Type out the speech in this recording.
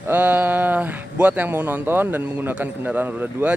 Buat yang mau nonton dan menggunakan kendaraan roda 2,